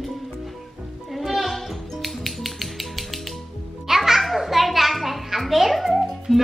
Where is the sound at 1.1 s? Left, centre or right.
Centre.